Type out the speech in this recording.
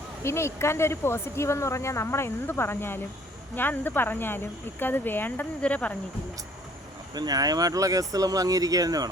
പിന്നെ ഇക്കാന്റെ ഒരു പോസിറ്റീവ് എന്ന് പറഞ്ഞാൽ നമ്മളെന്ത് പറഞ്ഞാലും, ഞാൻ എന്ത് പറഞ്ഞാലും ഇക്ക അത് വേണ്ടെന്ന് ഇതുവരെ പറഞ്ഞിട്ടില്ല. അപ്പം ന്യായമായിട്ടുള്ള കേസുകൾ നമ്മൾ അംഗീകരിക്കുക തന്നെ വേണം.